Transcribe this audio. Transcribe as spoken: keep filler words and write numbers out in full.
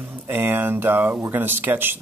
And uh, we're going to sketch.